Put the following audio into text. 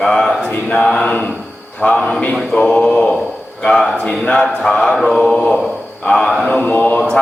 Kaṭhinaṃ dhammiko kaṭhinaṭṭhāro anumoda.